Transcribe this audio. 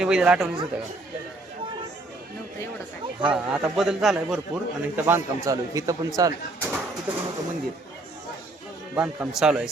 बघितलं आठवणीच होतं का? नव्हतं एवढं काय. हा, आता बदल झालाय भरपूर आणि इथं बांधकाम चालू आहे. इथं पण होतं मंदिर, बांधकाम चालू आहे.